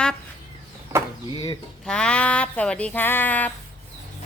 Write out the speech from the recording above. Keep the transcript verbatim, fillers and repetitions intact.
บ สวัสดี ครับ สวัสดีครับ